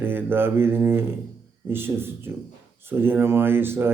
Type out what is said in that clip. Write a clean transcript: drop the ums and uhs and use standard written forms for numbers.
ദാവീദിനെ വിശ്വസിച്ചു. സ്വജനമായ.